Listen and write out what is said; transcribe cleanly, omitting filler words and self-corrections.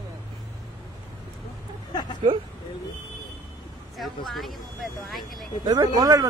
इसको? वो आएंगे मुंबई तो आएंगे लेके। अरे भाई कौन लाइट?